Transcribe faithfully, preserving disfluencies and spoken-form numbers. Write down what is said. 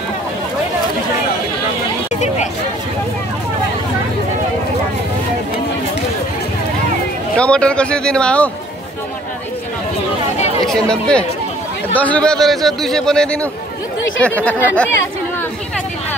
टमाटर कसरी दिनुभयो? एक सय नब्बे। दस रुपियाँ त रहेछ, दुई सय बनाइदिनु।